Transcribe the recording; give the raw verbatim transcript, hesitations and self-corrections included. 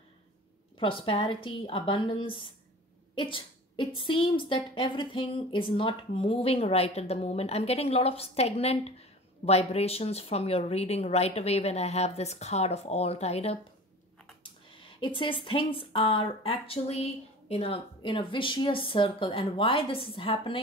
Prosperity, abundance. It, it seems that everything is not moving right at the moment. I'm getting a lot of stagnant vibrations from your reading right away when I have this card of all tied up. It says things are actually in a in a vicious circle, and why this is happening.